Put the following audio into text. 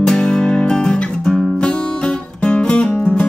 (no speech)